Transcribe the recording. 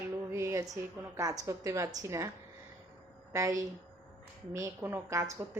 লো হয়ে গেছে, কোনো কাজ করতে পারছি না, তাই মেয়ে কোনো কাজ করতে।